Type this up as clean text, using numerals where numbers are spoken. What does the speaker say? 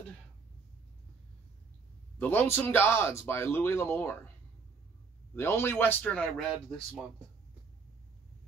The Lonesome Gods by Louis L'Amour. The only Western I read this month.